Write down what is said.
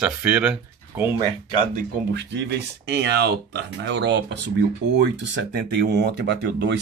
Terça-feira, com o mercado de combustíveis em alta. Na Europa subiu 8,71 ontem, bateu